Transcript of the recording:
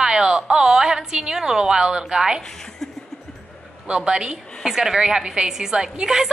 Oh, I haven't seen you in a little while, little guy. Little buddy. He's got a very happy face. He's like, you guys